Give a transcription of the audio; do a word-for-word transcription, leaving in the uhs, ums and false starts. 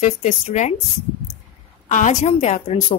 Fifth students, आज हम व्याकरण।